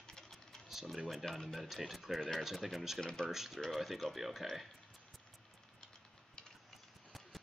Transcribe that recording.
Somebody went down to meditate to clear theirs. I think I'm just going to burst through. I think I'll be okay.